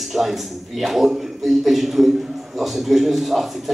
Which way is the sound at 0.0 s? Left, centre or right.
Centre.